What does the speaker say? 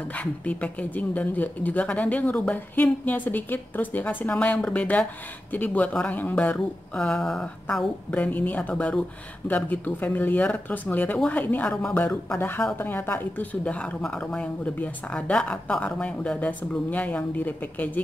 Ganti packaging dan juga kadang dia ngerubah hintnya sedikit, terus dia kasih nama yang berbeda. Jadi buat orang yang baru tahu brand ini atau baru nggak begitu familiar, terus ngeliatnya wah ini aroma baru, padahal ternyata itu sudah aroma-aroma yang udah biasa ada atau aroma yang udah ada sebelumnya yang di repackaging.